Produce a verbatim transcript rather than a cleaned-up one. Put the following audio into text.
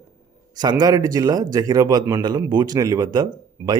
సంగారెడ్డి జిల్లా జహీరాబాద్ మండలం బూచినెల్లి వద్ద బై.